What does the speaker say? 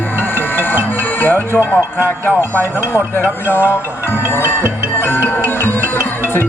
เดี๋ยวช่วงออกแขกจะออกไปทั้งหมดเลยครับพี่น้อง